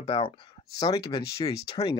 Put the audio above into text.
About Sonic Adventure Series turning.